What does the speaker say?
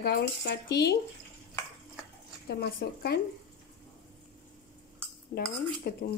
Gaul sebati. Kita masukkan daun ketumbar.